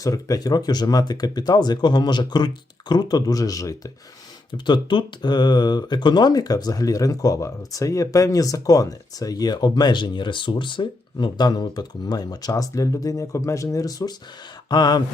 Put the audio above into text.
45 років вже мати капітал, з якого може круто дуже жити. Тобто тут економіка, взагалі ринкова, це є певні закони, це є обмежені ресурси. Ну, в даному випадку ми маємо час для людини як обмежений ресурс. А